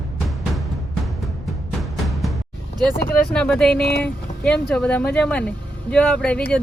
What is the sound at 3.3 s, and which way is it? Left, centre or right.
Speech, centre.